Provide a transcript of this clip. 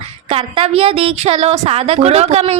కర్తవ్య దీక్షలో సాధకుడు.